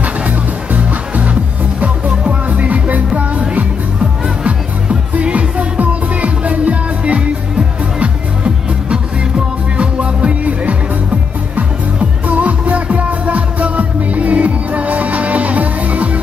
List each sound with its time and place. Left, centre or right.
0.0 s music: right